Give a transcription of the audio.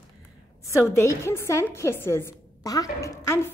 So they can send kisses back and